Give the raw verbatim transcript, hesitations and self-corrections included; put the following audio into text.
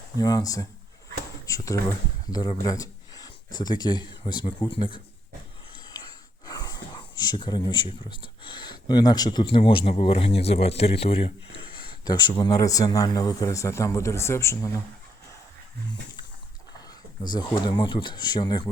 Нюанси, що треба доробляти. Це такий восьмикутник. Шикарнючий просто. Ну, інакше тут не можна було організувати територію так, щоб вона раціонально використала. Там буде ресепшн, воно. Заходимо тут, ще в них.